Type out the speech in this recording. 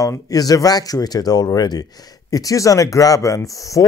Is evacuated already. It is on a graben.